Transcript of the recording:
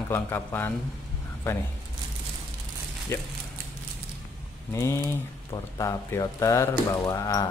Kelengkapan apa nih? Yuk. Ini portafilter bawaan.